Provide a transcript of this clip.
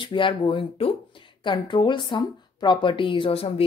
We are going to control some properties or some